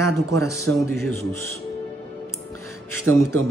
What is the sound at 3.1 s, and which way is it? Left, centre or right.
Speech, right.